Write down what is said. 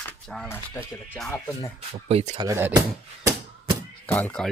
चहा नाश्ता केला, चहा पण नाही, पपईच खाला डायरेक्ट. काल.